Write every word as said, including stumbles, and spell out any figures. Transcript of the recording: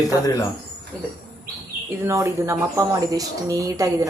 ತೊಂದ್ರೆ ಇಲ್ಲ. ಇದು ಇದು ನೋಡಿ, ಇದು ನಮ್ಮಪ್ಪ ಮಾಡಿದ್ದು, ಎಷ್ಟು ನೀಟಾಗಿದೆ.